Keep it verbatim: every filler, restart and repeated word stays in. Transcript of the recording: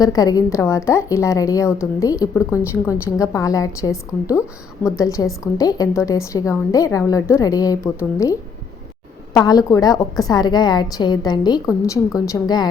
Sugar కరిగిన తర్వాత ఇలా రెడీ అవుతుంది. ఇప్పుడు కొంచెం కొంచెంగా పాలు యాడ్ చేసుకుంటూ ముద్దలు చేసుకుంటే ఎంతో టేస్టీగా ఉండే రవ్వ లడ్డు రెడీ అయిపోతుంది. పాలు కూడా ఒక్కసారిగా యాడ్ చేయొద్దండి, కొంచెం కొంచెంగా.